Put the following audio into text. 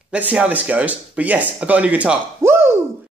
Let's see how this goes. But yes, I got a new guitar. Woo!